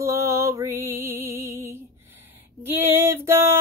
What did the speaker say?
Glory. Give God.